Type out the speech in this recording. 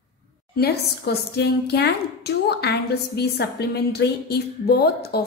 Next question, can two angles be supplementary if both of